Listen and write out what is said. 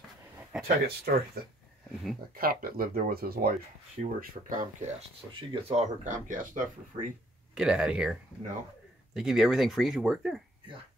I'll tell you a story. The cop that lived there with his wife, she works for Comcast, so she gets all her Comcast stuff for free. Get out of here. No. They give you everything free if you work there? Yeah.